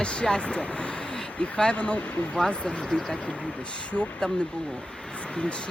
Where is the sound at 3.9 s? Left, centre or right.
Left.